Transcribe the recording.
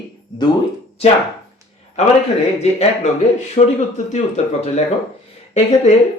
2, 4। আবার এখানে যে 1 নঙ্গে সঠিক উত্তরটি উত্তরপত্রে লেখো। এখানে।